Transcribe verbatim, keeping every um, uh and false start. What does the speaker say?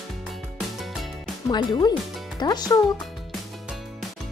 Малюю пташок.